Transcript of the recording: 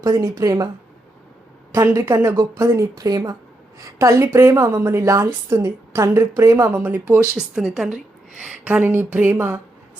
గొప్పది నీ ప్రేమ, తండ్రి కన్నా గొప్పది నీ ప్రేమ. తల్లి ప్రేమ మమ్మల్ని లాలిస్తుంది, తండ్రి ప్రేమ మమ్మల్ని పోషిస్తుంది తండ్రి. కానీ నీ ప్రేమ.